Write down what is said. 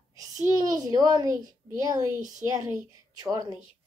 Синий, зеленый, белый, серый, черный.